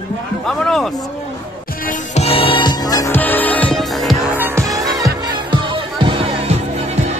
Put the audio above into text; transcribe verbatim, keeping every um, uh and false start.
¡Vámonos!